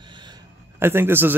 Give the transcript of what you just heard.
I think this is